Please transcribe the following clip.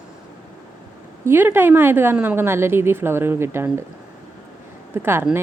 ഈ ഒരു ടൈം ആയത് കാരണം നമുക്ക് നല്ല രീതിയിൽ ഫ്ലവറുകൾ കിട്ടാറുണ്ട്. ഇത് കർണ.